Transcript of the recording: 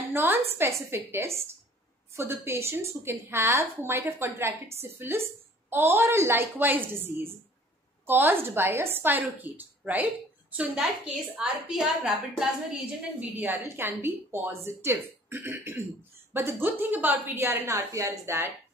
Non-specific test for the patients who might have contracted syphilis or a likewise disease caused by a spirochete, right? So in that case, RPR, rapid plasma reagin, and VDRL can be positive. But the good thing about VDRL and RPR is that